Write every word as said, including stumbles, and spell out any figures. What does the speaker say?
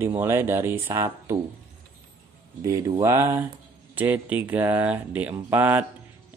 Dimulai dari satu, B dua, C tiga, D empat,